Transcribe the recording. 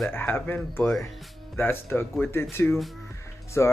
That happened, but that stuck with it too. So.